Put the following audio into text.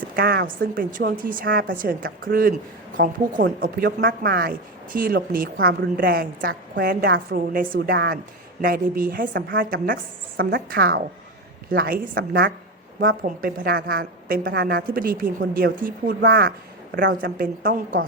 -19 ซึ่งเป็นช่วงที่ชาติเผชิญกับคลื่นของผู้คนอพยพมากมาย ที่หลบหนีความรุนแรงจากแคว้นดาร์ฟูร์ในซูดาน นายเดบีให้สัมภาษณ์กับสำนักข่าว หลายสำนักว่าผมเป็นประธานาธิบดีเพียงคนเดียวที่พูดว่าเราจำเป็นต้องก่อ